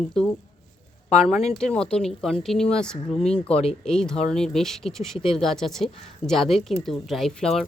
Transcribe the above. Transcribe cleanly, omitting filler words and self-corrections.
কিন্তু পার্মানেন্টের মতনই continuous blooming করে এই ধরনের বেশ কিছু শীতের গাছ আছে, যাদের কিন্তু ড্রাই ফ্লাওয়ার।